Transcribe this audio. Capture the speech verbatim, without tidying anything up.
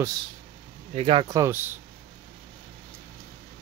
It got close.